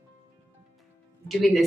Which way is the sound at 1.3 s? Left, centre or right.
Centre.